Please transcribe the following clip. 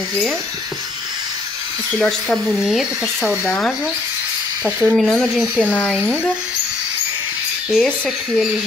Ver. O filhote tá bonito, tá saudável. Tá terminando de empenar ainda. Esse aqui ele